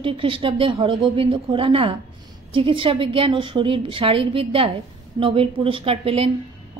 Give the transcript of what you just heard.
খ্রিস্টাব্দে হরগোবিন্দ খোরানা চিকিৎসা বিজ্ঞান ও শারীরবিদ্যায় নোবেল পুরস্কার পেলেন।